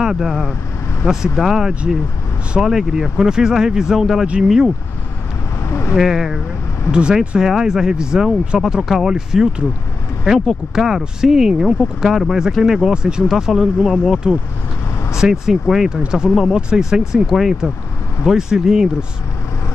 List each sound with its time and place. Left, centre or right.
0.0 s speech: centre
1.7 s speech: centre
5.7 s a sound: left
5.9 s speech: centre
10.7 s speech: centre
15.4 s speech: centre